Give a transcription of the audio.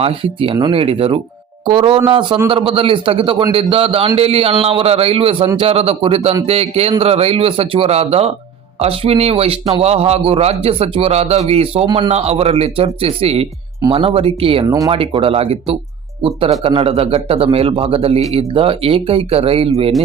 ಮಾಹಿತಿಯನ್ನು ನೀಡಿದರು. ಕೊರೋನಾ ಸಂದರ್ಭದಲ್ಲಿ ಸ್ಥಗಿತಗೊಂಡಿದ್ದ ದಾಂಡೇಲಿ ಅಳ್ನಾವರ ರೈಲ್ವೆ ಸಂಚಾರದ ಕುರಿತಂತೆ ಕೇಂದ್ರ ರೈಲ್ವೆ ಸಚಿವರಾದ ಅಶ್ವಿನಿ ವೈಷ್ಣವ ಹಾಗೂ ರಾಜ್ಯ ಸಚಿವರಾದ ವಿ ಸೋಮಣ್ಣ ಅವರಲ್ಲಿ ಚರ್ಚಿಸಿ ಮನವರಿಕೆಯನ್ನು ಮಾಡಿಕೊಡಲಾಗಿತ್ತು. ಉತ್ತರ ಕನ್ನಡದ ಘಟ್ಟದ ಮೇಲ್ಭಾಗದಲ್ಲಿ ಇದ್ದ ಏಕೈಕ ರೈಲ್ವೆ.